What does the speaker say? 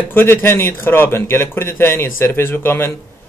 Kurdê tenê xirab in, gelek Kurdê tenê ser Facebooka min.